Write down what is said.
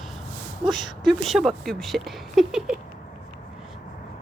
Uş, göbüşe bak göbüşe.